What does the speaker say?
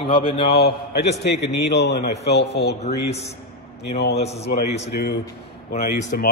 Hub in now. I just take a needle and I fill it full of grease. You know, this is what I used to do when I used to